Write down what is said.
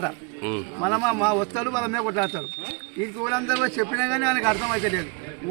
మనమా మా వస్తారు, వాళ్ళ మీద కొట్లాడతారు. ఈ ఊళ్ళందరూ చెప్పినా కానీ ఆయనకు అర్థమైతే లేదు.